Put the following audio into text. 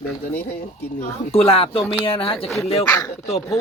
แบ่งตัวนี้ให้กินอยู่ กุหลาบตัวเมียนะฮะ จะกินเร็วกว่าตัวผู้